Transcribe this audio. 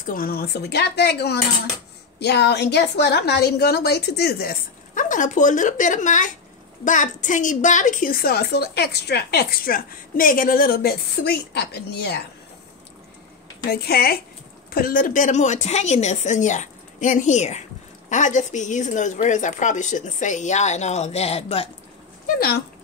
Going on. So we got that going on, y'all. And guess what? I'm not even going to wait to do this. I'm going to pour a little bit of my tangy barbecue sauce, a little extra, extra, make it a little bit sweet up in here. Okay, put a little bit of more tanginess in here. I just be using those words I probably shouldn't say, yeah, and all of that, but you know.